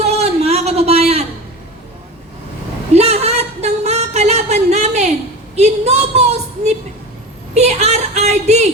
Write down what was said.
Doon, mga kababayan. Lahat ng mga kalaban namin, inubos ni PRRD.